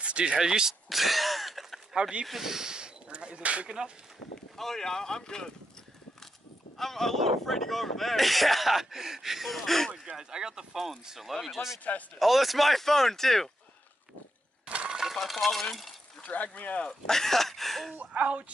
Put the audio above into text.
Dude, have you? How deep is it? Is it thick enough? Oh yeah, I'm good. I'm a little afraid to go over there. Yeah. Hold on, guys. I got the phone, so let me just Let me test it. Oh, that's my phone too. If I fall in, drag me out. Oh, ouch.